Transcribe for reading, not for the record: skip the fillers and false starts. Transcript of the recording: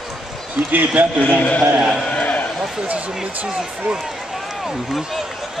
DJ Beathard on the pass. Offense is in midseason form. Mm-hmm.